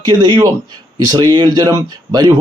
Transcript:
ദൈവം ഇസ്രയേൽ ജനം.